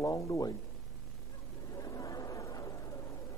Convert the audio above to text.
Along the way.